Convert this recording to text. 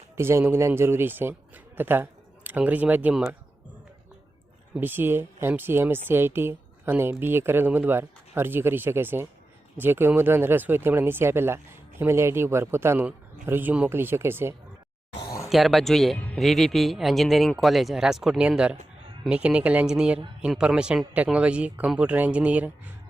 ડિઝાઇનનું જ્ઞાન જરૂરી છે તથા અંગ્રેજી માધ્યમમાં BCA, MCA, MSc IT અને બીએ કરેલ ઉમેદવાર અરજી કરી શકે છે. જે કોઈ ઉમેદવારને રસ હોય તેમણે નીચે આપેલા ઈમેલ આઈડી ઉપર પોતાનું રિઝ્યુમ મોકલી શકે છે. ત્યારબાદ જોઈએ VVP engineering college રાજકોટની અંદર mechanical engineer, information technology, computer engineer.